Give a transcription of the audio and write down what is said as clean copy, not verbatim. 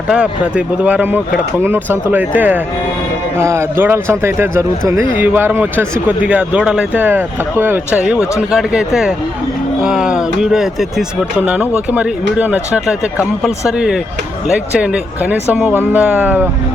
ప్రతి బుధవారము ఇక్కడ పుంగనూరు సంతలో అయితే దూడల సంత అయితే జరుగుతుంది. ఈ వారం వచ్చేసి కొద్దిగా దూడలు అయితే తక్కువే వచ్చాయి. వచ్చిన కాడికి అయితే వీడియో అయితే తీసి పెడుతున్నాను. ఓకే, మరి వీడియో నచ్చినట్లయితే కంపల్సరీ లైక్ చేయండి. కనీసము 100